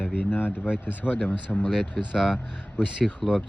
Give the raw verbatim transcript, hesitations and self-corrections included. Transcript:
Війна. Давайте згодимося в молитві за усіх хлопців.